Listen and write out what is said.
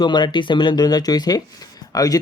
मराठी संमेलन 2024 हे आयोजित.